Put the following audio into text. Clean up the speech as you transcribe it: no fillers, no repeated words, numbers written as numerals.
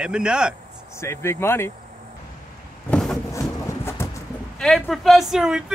At Menards. Save big money. Hey, Professor, we